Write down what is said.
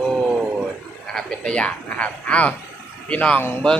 ยนะครับ เป็นตาย้านนะครับ อ้าว พี่น้องเบิ่